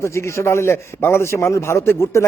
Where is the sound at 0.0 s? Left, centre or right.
Left.